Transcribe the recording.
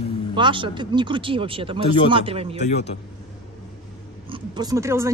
Паша, ты не крути вообще-то, мы Toyota. Рассматриваем ее. Toyota. Посмотрел.